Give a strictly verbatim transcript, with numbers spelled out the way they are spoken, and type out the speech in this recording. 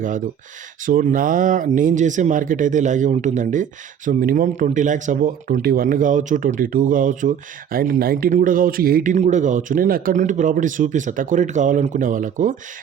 కాదు. సో నా నేను చేసే మార్కెట్ అయితే ఇలాగే ఉంటుందండి. So minimum twenty lakhs above, twenty one కావచ్చు, ట్వంటీ టూ కావచ్చు, అండ్ నైన్టీన్ కూడా కావచ్చు, ఎయిటీన్ కూడా కావచ్చు. నేను అక్కడ నుండి ప్రాపర్టీస్ చూపిస్తాను తక్కువ రేట్ కావాలనుకునే వాళ్ళకు.